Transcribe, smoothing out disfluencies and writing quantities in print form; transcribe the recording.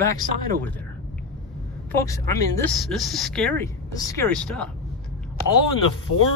Backside over there. Folks, I mean, this is scary. This is scary stuff. All in the form.